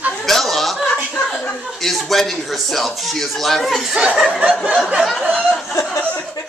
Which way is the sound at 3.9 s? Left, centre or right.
Right.